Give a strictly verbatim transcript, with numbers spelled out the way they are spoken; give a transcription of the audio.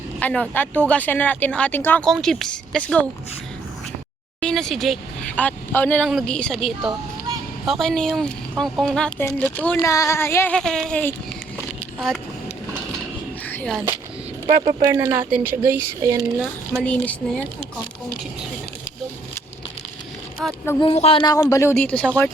Ano, at hugasan na natin ang ating kangkong chips. Let's go! Okay na si Jake. At ako na lang nag-iisa dito. Okay na yung kangkong natin. Luto na! Yay! At, ayan. Prepare na natin siya, guys. Ayan na. Malinis na yan. Ang kangkong chips with hotdog. At nagmumukha na akong baliw dito sa court.